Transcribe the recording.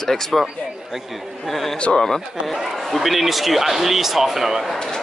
Expert. Thank you. It's alright, man. We've been in this queue at least half an hour.